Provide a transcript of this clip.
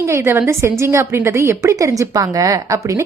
நீங்க இதை வந்து செஞ்சீங்க அப்படின்றது எப்படி தெரிஞ்சுப்பாங்க அப்படின்னு.